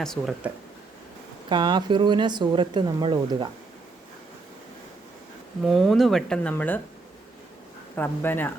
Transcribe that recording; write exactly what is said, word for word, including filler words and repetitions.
സൂറത്ത്, കാഫിറൂന സൂറത്ത് നമ്മൾ ഓതുക. മൂന്ന് വട്ടം നമ്മൾ റബ്ബന.